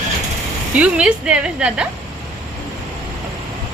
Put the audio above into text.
You miss Devesh Dada?